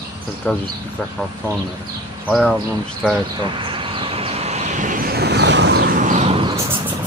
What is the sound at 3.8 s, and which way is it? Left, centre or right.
Vehicle, right.